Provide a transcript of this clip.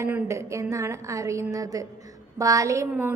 എന്നാണ് അറിയുന്നത്. ബാലയും.